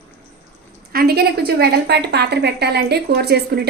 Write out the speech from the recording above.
అందుకే నేను కొంచెం వెడల్పాటి పాత్ర పెట్టాలండి కూర చేసుకునేటప్పుడు.